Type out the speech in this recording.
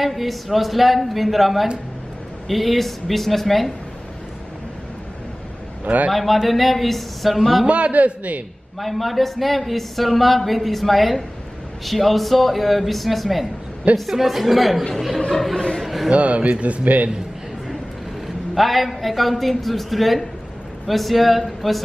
Name is Roslan bin Rahman. He is businessman. Alright. My mother name is Selma. Mother's name. My mother's name is Selma binti Ismail. She also a businessman. Businesswoman. Ah, businessman. I am accounting student. First year, first.